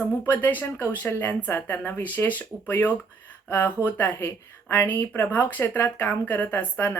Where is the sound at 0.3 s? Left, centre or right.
Left.